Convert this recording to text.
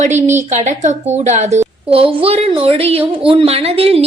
நீ கடக்க கூடாது. ஒவ்வொரு நொடியும் உன் மனதில்.